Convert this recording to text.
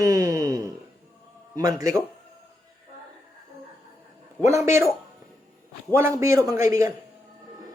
Monthly ko. Walang biro. Walang biro, mga kaibigan.